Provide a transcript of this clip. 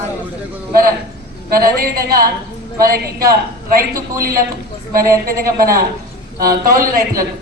మరి అదేవిధంగా మనకి ఇంకా రైతు కూలీలకు, మరి అదేవిధంగా మన కౌలు రైతులకు.